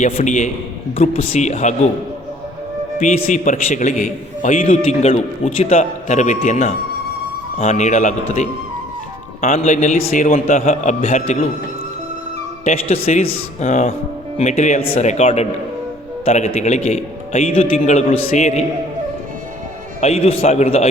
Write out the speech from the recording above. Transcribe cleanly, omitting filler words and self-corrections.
FDA, group C ಹಾಗೂ PC ಪರೀಕ್ಷೆಗಳಿಗೆ 5 ತಿಂಗಳು ಉಚಿತ ತರಬೇತಿಯನ್ನು ನೀಡಲಾಗುತ್ತದೆ. ಆನ್ಲೈನಲ್ಲಿ ಸೇರುವಂತಹ ಅಭ್ಯರ್ಥಿಗಳು test series, materials, recorded ತರಗತಿಗಳಿಗೆ 5 ತಿಂಗಳುಗಳು ಸೇರಿ 5,000.